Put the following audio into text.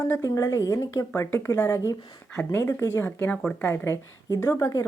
ಒಂದು ತಿಂಗಳಲ್ಲಿ ಏನಕ್ಕೆ ಪರ್ಟಿಕ್ಯುಲರ್ ಆಗಿ 15 ಕೆಜಿ ಅಕ್ಕಿನ ಕೊಡ್ತಾ ಇದ್ರೆ, ಇದ್ರ ಬಗ್ಗೆ.